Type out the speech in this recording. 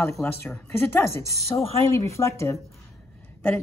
Luster, because it does. It's so highly reflective that it